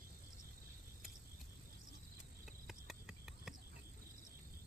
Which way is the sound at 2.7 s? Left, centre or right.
Centre.